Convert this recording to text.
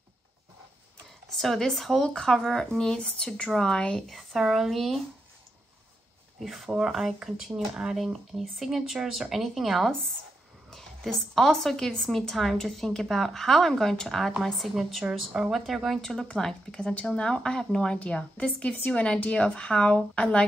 So this whole cover needs to dry thoroughly before I continue adding any signatures or anything else. This also gives me time to think about how I'm going to add my signatures or what they're going to look like, because until now I have no idea. This gives you an idea of how I like